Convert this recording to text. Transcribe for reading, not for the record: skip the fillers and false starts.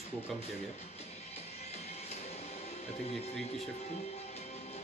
को कम किया गया। I think ये क्री की शिफ्ट थी।